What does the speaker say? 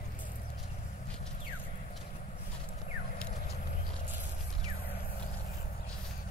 (no speech)